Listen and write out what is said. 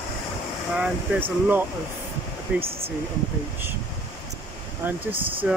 And there's a lot of obesity on the beach. And just